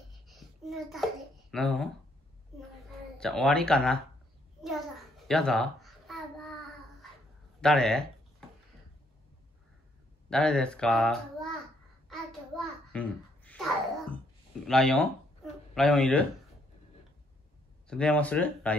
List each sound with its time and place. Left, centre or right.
0.3 s a sound: centre
1.5 s speech: centre
3.2 s speech: centre
5.3 s babbling: centre
7.6 s speech: centre
10.3 s speech: centre
12.1 s a sound: centre
14.7 s speech: centre
17.8 s speech: centre